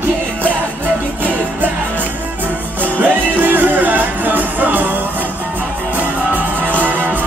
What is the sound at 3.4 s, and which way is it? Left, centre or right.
Music, right.